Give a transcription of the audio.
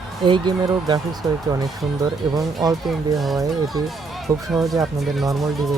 এই গেমেরও graphics quality অনেক সুন্দর এবং অল্প এমবি হওয়ায় এটি খুব সহজে আপনাদের নর্মাল ডিভাইস।